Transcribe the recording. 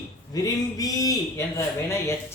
விரும்பி என்ற வினை.